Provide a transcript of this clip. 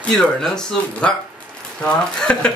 一嘴能吃5袋。啊。